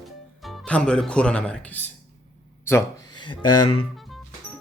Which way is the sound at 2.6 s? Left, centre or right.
Centre.